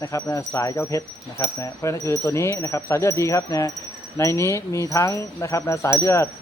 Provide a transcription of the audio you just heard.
นะครับนะสายเจ้าเพชรนะครับนะเพราะฉะนั้นคือตัวนี้นะครับสายเลือดดีครับนะในนี้มีทั้งนะครับนะสายเลือด